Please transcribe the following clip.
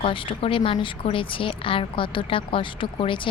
কষ্ট করে মানুষ করেছে আর কতটা কষ্ট করেছে।